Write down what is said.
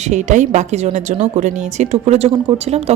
সেইটাই বাকি জনের জন্য করে নিয়েছি। টুপুরে যখন করছিলাম।